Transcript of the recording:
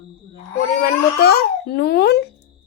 পরিমাণ মতো নুন।